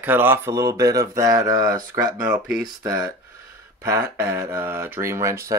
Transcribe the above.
Cut off a little bit of that scrap metal piece that Pat at Dreamwrench